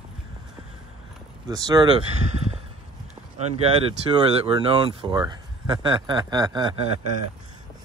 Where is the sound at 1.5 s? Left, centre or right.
Centre.